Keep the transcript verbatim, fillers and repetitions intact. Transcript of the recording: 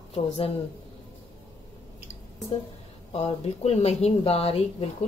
Frozen और बिल्कुल महीन बारीक बिल्कुल।